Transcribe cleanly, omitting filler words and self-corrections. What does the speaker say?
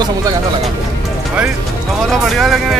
समोसा कैसा लगा? भाई समोसा बढ़िया, लेकिन।